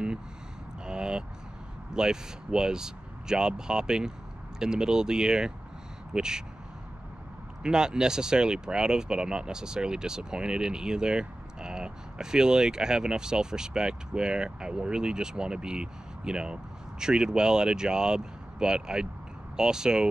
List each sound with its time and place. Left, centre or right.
0.8 s vehicle: centre
2.0 s speech: centre
7.6 s speech: centre